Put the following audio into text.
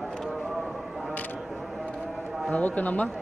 ఓకేనమ్మా.